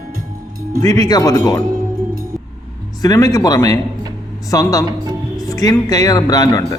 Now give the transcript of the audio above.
ദീപിക പദുക്കോൺ. സിനിമയ്ക്ക് പുറമെ സ്വന്തം സ്കിൻ കെയർ ബ്രാൻഡുണ്ട്.